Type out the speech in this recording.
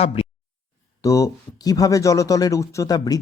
তো কিভাবে জলতলের উচ্চতা বৃদ্ধি?